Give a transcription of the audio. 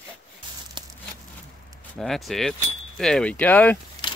That's it. There we go.